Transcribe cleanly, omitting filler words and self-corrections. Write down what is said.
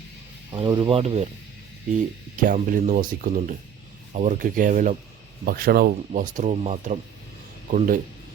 അങ്ങനെ ഒരുപാട് പേർ ഈ ക്യാമ്പിൽ ഇന്ന് വസിക്കുന്നുണ്ട്. അവർക്ക് കേവലം ഭക്ഷണവും വസ്ത്രവും മാത്രം കൊണ്ട്.